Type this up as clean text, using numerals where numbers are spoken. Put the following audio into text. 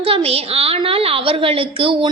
தங்கமே, ஆனால் அவர்களுக்கு.